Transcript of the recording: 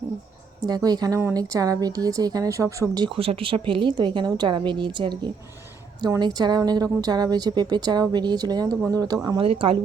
দেখো এখানেও অনেক চারা বেরিয়েছে, এখানে সব সবজি খোসা টোসা ফেলি, তো এখানেও চারা বেরিয়েছে আর কি। তো অনেক চারা, অনেক রকম চারা বেরিয়েছে, পেঁপের চারাও বেরিয়েছিল জানো তো বন্ধুরা। তো আমাদের কালু।